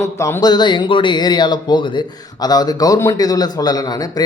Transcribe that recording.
450 தான் எங்களுடைய ஏரியாவில் போகுது. அதாவது கவர்மெண்ட் இதுவில் சொல்லலை நான்.